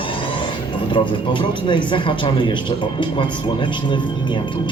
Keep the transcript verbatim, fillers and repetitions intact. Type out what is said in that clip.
W drodze powrotnej zahaczamy jeszcze o Układ Słoneczny w miniaturze.